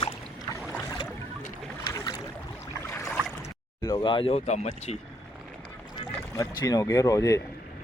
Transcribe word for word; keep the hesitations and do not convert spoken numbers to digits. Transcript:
Log આ જોતા મચ્છી, મચ્છીનો ઘેરો છે.